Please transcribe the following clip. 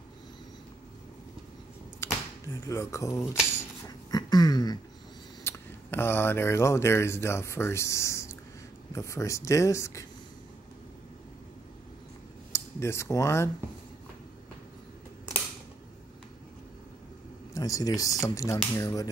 The little codes. There we go. There is the first disc. Disc one. I see there's something down here, but